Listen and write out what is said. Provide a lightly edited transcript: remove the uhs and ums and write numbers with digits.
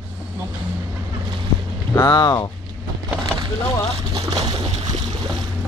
อ้าว ขึ้นแล้วเหรอ?